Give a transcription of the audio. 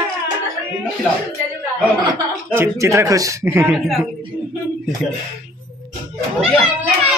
चित्रा खुश।